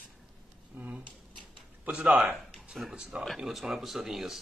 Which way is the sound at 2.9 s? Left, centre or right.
Centre.